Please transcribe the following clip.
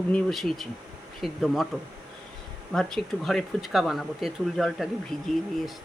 ঘুগনি বসিয়েছি, সিদ্ধ মটর। ভাবছি একটু ঘরে ফুচকা বানাবো, তেঁতুল জলটাকে ভিজিয়ে দিয়ে।